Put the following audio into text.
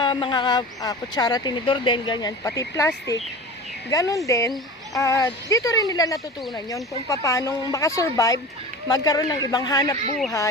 Mga kutsara, tinidor din, ganyan, pati plastic, ganun din. Dito rin nila natutunan yon kung paano makasurvive, magkaroon ng ibang hanap buhay.